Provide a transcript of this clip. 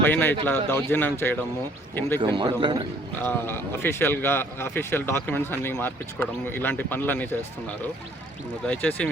పైన ఇట్లా దౌర్జన్యం చేయడము, కిందకి దింపడము, అఫీషియల్ డాక్యుమెంట్స్ అన్నీ మార్పించుకోవడము, ఇలాంటి పనులన్నీ చేస్తున్నారు. దయచేసి.